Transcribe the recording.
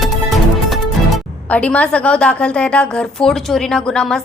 2.5 માસ અગાઉ દાખલ થયેલા ઘરફોડ ચોરીના ગુનામાં.